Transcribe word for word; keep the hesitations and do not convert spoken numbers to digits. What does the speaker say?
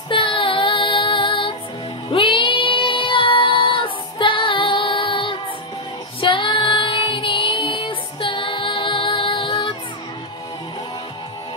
Stars, We are stars, shining stars.